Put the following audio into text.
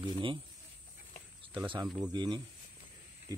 Begini, setelah sampai begini, di